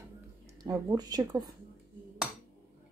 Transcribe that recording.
Огурчиков.